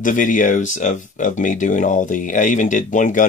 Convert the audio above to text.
the videos of me doing all the, I even did one gun.